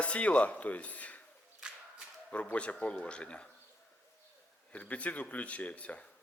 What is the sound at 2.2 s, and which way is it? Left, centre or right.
Speech, left.